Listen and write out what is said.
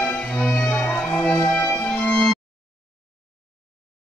(no speech)